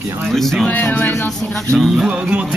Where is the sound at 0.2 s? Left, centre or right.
Centre.